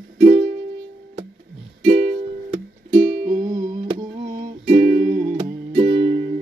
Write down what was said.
Ooh, ooh, ooh.